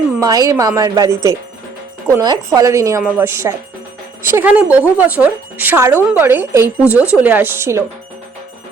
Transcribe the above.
মায়ের মামার বাড়িতে কোনো এক ফলারিণী অমাবস্যায়। সেখানে বহু বছর সাড়ম্বরে এই পুজো চলে আসছিল।